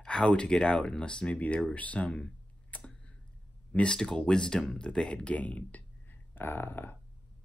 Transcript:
how to get out unless maybe there was some mystical wisdom that they had gained.